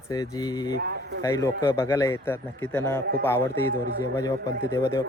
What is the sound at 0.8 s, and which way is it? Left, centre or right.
Speech, right.